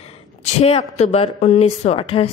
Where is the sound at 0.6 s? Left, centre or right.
Left.